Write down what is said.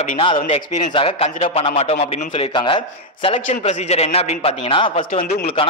அப்படின்னா அதை வந்து எக்ஸ்பீரியன்ஸாக கன்சிடர் பண்ண மாட்டோம் அப்படின்னு சொல்லியிருக்காங்க. செலெக்ஷன் ப்ரொசீஜர் என்ன அப்படின்னு பார்த்தீங்கன்னா, ஃபர்ஸ்ட் வந்து உங்களுக்கான